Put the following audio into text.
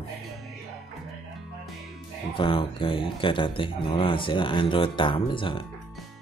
Vào cái cài đặt đây, nó là sẽ là Android 8 bây giờ.